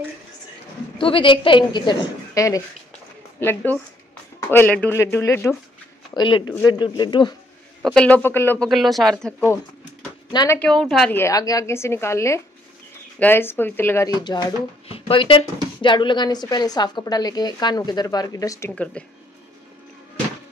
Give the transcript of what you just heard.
तू भी देखता है इनकी तरह। अरे लड्डू, ओए लड्डू लड्डू लड्डू, ओए लड्डू लड्डू लड्डू, पकड़ लो पकड़ लो पकड़ लो सार्थक को। ना ना क्यों उठा रही है, आगे आगे से निकाल ले। गाइस पवित्र लगा रही है झाड़ू। पवित्र झाड़ू लगाने से पहले साफ कपड़ा लेके कानू के दरबार की डस्टिंग कर दे।